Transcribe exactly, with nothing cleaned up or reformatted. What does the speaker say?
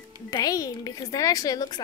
Bane, because that actually looks like.